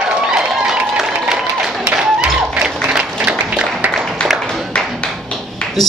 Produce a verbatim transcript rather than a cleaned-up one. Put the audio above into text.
This